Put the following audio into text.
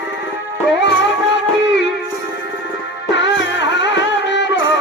তোমাকে।